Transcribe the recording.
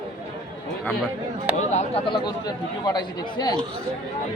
আমরা ওই লাল কাতলা গরুটার ভিডিও পাঠাইছি, দেখছেন?